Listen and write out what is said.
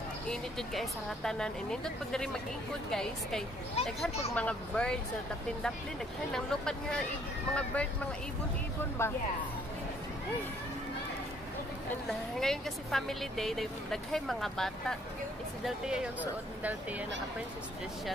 Init jud kay sa nga tanan. Inindot pud diri mag-ingkod, guys, kay daghan pug mga birds na daplin-daplin, daghan nang lupad nga mga bird, mga ibon-ibon ba. Yeah. And ngayon kasi family day, daghay mga bata. Eh, si Daltea yung suot ni Daltea, naka-princess dress siya.